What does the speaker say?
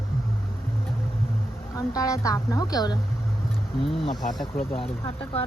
કંટાળ્યા તાપના, શું કેવું? ફાટક ખુલે તો સારું. ફાટક.